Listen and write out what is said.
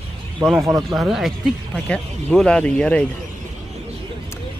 Balon holatlari aytdik, paka bo'ladi, yaraydi.